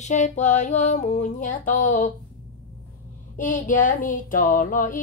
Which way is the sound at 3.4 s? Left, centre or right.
Left.